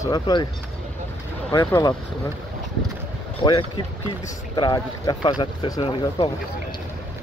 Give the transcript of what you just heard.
Olha pra aí. Olha pra lá, pessoal. Olha que estrago que tá fazendo acontecendo ali. Vai pra lá.